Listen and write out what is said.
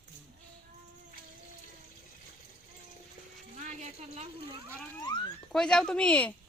কই যাও তুমি?